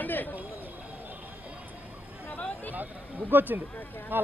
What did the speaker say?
బుగ్గొచ్చింది.